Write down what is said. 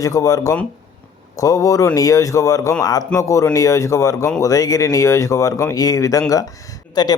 నియోజకవర్గం, కోవూరు నియోజకవర్గం, ఆత్మకూరు నియోజకవర్గం, ఉదయగిరి నియోజకవర్గం ఈ విధంగా ఇంతటి.